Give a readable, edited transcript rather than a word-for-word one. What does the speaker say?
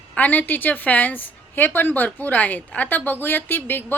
आणि तिचे फॅन्स हे पण भरपूर आहेत. आता बघूया ती बिग बॉस.